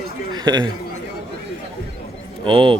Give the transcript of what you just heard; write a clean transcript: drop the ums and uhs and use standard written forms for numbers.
O.